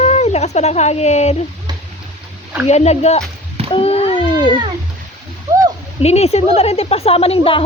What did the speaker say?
Lakas pa ng hangin. Yan naga. Oh. Linisin mo na rin ti pasama ng dahon.